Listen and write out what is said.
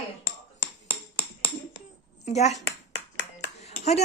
Gel. Hadi.